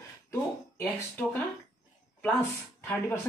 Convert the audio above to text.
তো এক্স টকা প্লাছ 30%